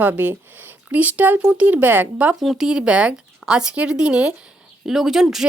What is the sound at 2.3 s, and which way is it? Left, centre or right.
Speech, centre.